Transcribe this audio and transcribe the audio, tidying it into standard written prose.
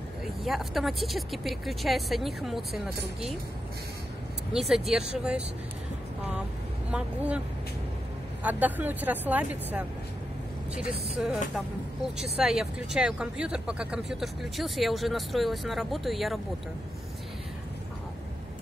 Я автоматически переключаюсь с одних эмоций на другие, не задерживаюсь, могу отдохнуть, расслабиться. Через там полчаса я включаю компьютер, пока компьютер включился, я уже настроилась на работу, и я работаю.